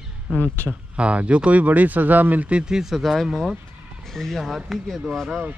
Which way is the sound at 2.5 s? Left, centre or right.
Centre.